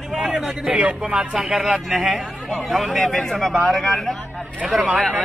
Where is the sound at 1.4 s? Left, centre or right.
Centre.